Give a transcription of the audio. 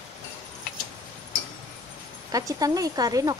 ఖచ్చితంగా ఈ కర్రీని ఒక